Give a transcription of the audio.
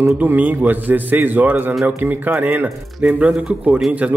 No domingo, às 16 horas, na Neoquímica Arena. Lembrando que o Corinthians no